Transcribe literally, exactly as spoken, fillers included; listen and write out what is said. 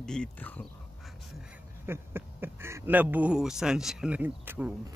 Dito. Nabuhusan siya ng tubig.